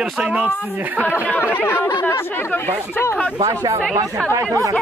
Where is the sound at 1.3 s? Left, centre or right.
Left.